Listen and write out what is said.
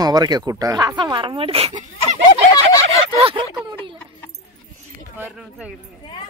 அவரைக்காய் கூட்டா? ரசம் வர மாட்டேங்குது. முடியல. ஒரு நிமிஷம் இருங்க.